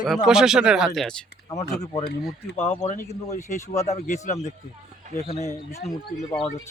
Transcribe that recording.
প্রশাসনের হাতে আছে। আমার চোখে পড়েনি, মূর্তি পাওয়া পড়েনি, কিন্তু ওই সেই সুবাদে আমি গেছিলাম দেখতে যে এখানে বিষ্ণু মূর্তিগুলো পাওয়া যাচ্ছে।